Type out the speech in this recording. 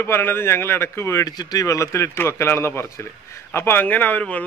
പറയണത് ഞങ്ങൾ ഇടക്ക് മേടിച്ചിട്ട് ഈ വെള്ളത്തിലിട്ട് വെക്കലാണെന്ന പറച്ചില്. അപ്പൊ അങ്ങനെ അവർ.